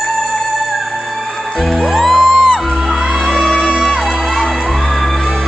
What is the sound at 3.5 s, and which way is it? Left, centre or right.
Music, left.